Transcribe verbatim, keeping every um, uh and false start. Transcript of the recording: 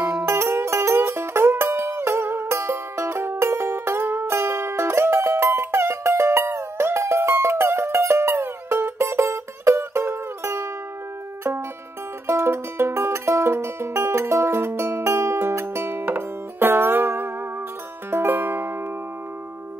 (no speech)